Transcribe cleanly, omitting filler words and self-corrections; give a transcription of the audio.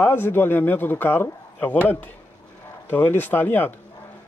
Base do alinhamento do carro é o volante. Então ele está alinhado.